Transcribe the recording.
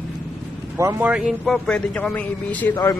For more info, pwede nyo kaming i-visit or